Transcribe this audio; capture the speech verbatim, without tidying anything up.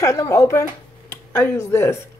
Cutting them open, I use this.